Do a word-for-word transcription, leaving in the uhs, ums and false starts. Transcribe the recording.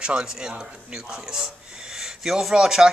Electrons in the nucleus. The overall attraction